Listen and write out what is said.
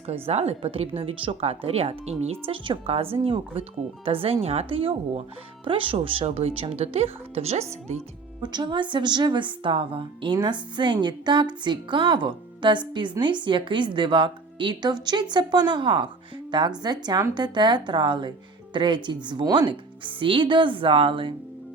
Зали потрібно відшукати ряд і місце, що вказані у квитку, та зайняти його, пройшовши обличчям до тих, хто вже сидить. Почалася вже вистава, і на сцені так цікаво, та спізнився якийсь дивак і товчеться по ногах, так затямте театрали. Третій дзвоник, всі до зали.